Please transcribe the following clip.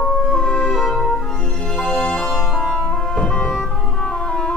(no speech)